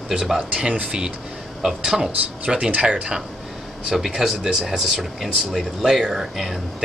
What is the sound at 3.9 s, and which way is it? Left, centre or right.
Speech, centre.